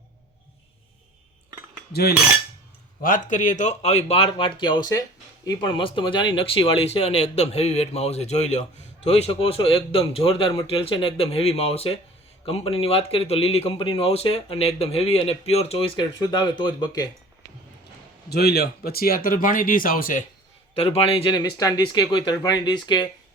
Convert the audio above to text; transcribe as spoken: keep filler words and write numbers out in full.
જોઈ લો. વાત કરીએ તો આવી બાર વાટકી આવશે. એ પણ મસ્ત મજાની નકશીવાળી છે અને એકદમ હેવી વેટમાં આવશે. જોઈ લો, જોઈ શકો છો, એકદમ જોરદાર મટીરિયલ છે અને એકદમ હેવીમાં આવશે. કંપનીની વાત કરીએ તો લીલી કંપનીનું આવશે અને એકદમ હેવી અને પ્યોર ચોવીસ કેરેટ શુદ્ધ આવે તો જ બકે. જોઈ લો. પછી આ તરભાણી ડીશ આવશે. તરભાણી, જેને મિષ્ટાન ડીશ કે કોઈ તરભાણી ડીશ કે.